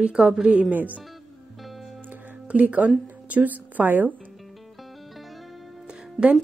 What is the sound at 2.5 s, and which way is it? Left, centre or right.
Speech, right.